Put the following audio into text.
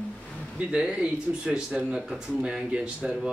Bir de eğitim süreçlerine katılmayan gençler var.